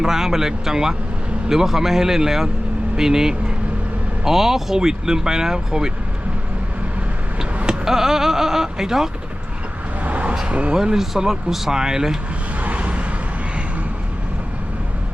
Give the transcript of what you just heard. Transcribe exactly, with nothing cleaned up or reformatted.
ร้างไปเลยจังวะ หรือว่าเขาไม่ให้เล่นแล้ว ปีนี้ อ๋อโควิด ลืมไปนะครับโควิด เออเออเออเออเออไอ้ dog โอ้ยเล่นสล็อตกูสายเลย